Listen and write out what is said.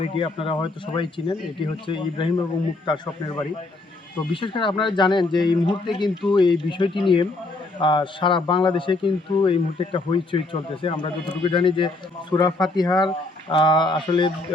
এটি আপনারা হয়তো সবাই চিনেন, এটি হচ্ছে ইব্রাহিম এবং মুক্তার স্বপ্নের বাড়ি। তো বিশেষ করে আপনারা জানেন যে এই মুহূর্তে কিন্তু এই বিষয়টি নিয়ে সারা বাংলাদেশে কিন্তু এই মুহূর্তে একটা হইচই চলতেছে। আমরা যতটুকু জানি যে সূরা ফাতিহার আসলে।